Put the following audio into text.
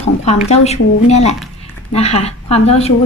ของความเจ้าชู้เนี่ยแหละ นะคะ ความเจ้าชู้